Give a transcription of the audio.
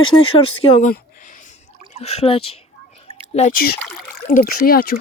Pyszny szorstki ogon. Już leci. Lecisz do przyjaciół.